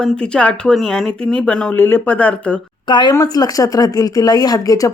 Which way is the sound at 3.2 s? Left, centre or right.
Left.